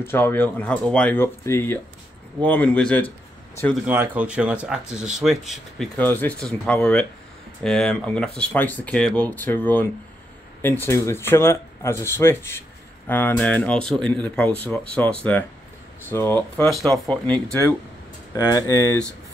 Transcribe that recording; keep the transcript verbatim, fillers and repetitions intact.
Tutorial on how to wire up the Warming Wizard to the glycol chiller to act as a switch, because this doesn't power it. Um, I'm gonna have to splice the cable to run into the chiller as a switch and then also into the power source there. So first off, what you need to do uh, is